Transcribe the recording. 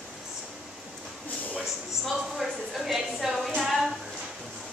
Multiple horses. Multiple horses. Okay, so we have.